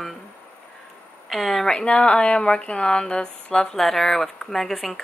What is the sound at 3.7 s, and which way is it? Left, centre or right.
Speech, centre.